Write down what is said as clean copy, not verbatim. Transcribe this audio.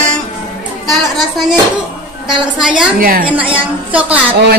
Kalau rasanya itu, kalau saya enak yang coklat. Oh.